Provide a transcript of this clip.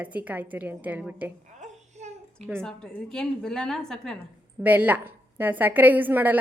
ಹಸಿ ಕಾಯಿ ತುರಿ ಅಂತ ಹೇಳ್ಬಿಟ್ಟು. ತುಂಬ ಸಾಫ್ಟ್. ಇದಕ್ಕೇನು ಬೆಲ್ಲನಾ ಸಕ್ಕರೆನಾ? ಬೆಲ್ಲ. ನಾನು ಸಕ್ಕರೆ ಯೂಸ್ ಮಾಡಲ್ಲ.